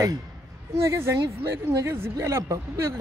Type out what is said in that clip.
Ingcekeza ngivumele ingcekeza ibuya lapha kubuye.